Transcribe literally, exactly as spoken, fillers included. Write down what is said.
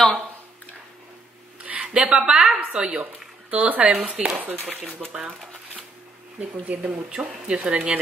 No. De papá soy yo. Todos sabemos que yo soy porque mi papá me consiente mucho. Yo soy la niña de